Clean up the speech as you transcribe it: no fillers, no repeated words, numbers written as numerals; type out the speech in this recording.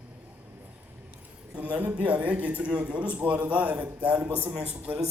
Yatırımlarını bir araya getiriyor diyoruz. Bu arada evet, değerli basın mensupları.